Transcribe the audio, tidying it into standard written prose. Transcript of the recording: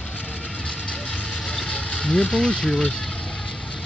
Не получилось.